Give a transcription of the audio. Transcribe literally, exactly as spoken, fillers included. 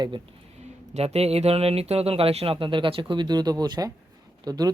দেখবেন, যাতে এই ধরনের নিত্য নতুন কালেকশন আপনাদের কাছে খুবই দ্রুত পৌঁছায়। তো দ্রুত।